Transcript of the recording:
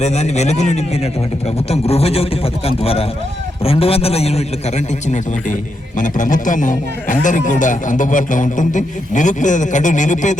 దాన్ని వెలుగులు నింపినటువంటి ప్రభుత్వం గృహజ్యోతి పథకం ద్వారా 200 యూనిట్లు కరెంట్ ఇచ్చినటువంటి మన ప్రభుత్వము అందరికి కూడా అందుబాటులో ఉంటుంది. నిరుపేద కడు నిరుపేద.